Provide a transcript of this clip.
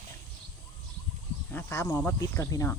หาฝาหม้อมาปิดก่อนพี่น้อง